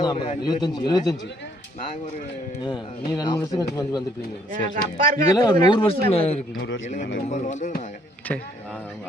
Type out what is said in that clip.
50, 75, 75. நாங்கள் ஒரு நீ 2-3 வருஷம் கழிச்சு வந்துருக்கீங்க. சரி சரி. இதெல்லாம் ஒரு 100 வருஷத்துக்கு மேலே இருக்கு. 100 வருஷம். 79 வந்து நாங்கள். சரி. அவங்க.